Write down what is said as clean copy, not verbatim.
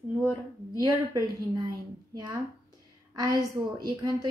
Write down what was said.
nur Wirbel hinein, ja. Also, ihr könnt